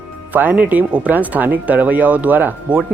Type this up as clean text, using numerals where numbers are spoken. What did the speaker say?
ફાયરની team ઉપરાંત સ્થાનિક તરવૈયાઓ દ્વારા બોટની